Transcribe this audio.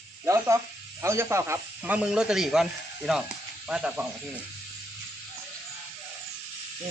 แล้วต่อเอาจะเฝ้าครับ มามึงลอตเตอรี่ก่อนพี่น้องมาจากกล่องที่นี่